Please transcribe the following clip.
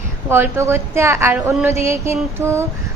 গল্প করতে। আর অন্যদিকে কিন্তু